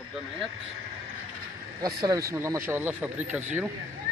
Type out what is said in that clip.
قدام اهيت غسالة بسم الله ما شاء الله، فابريكا زيرو.